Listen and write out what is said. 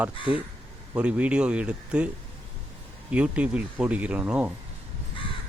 பார்த்து ஒரு வீடியோ எடுத்து யூடியூபில் போடுகிறேனோ.